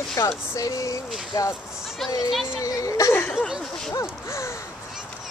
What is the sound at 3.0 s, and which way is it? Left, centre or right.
Speech, left.